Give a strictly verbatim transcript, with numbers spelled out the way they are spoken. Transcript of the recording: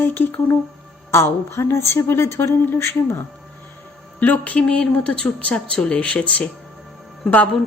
কি কোনো আহ্বান আছে বলে ধরে নিল সীমা? লক্ষ্মী মেয়ের মতো চুপচাপ চলে এসেছে। বাবুন।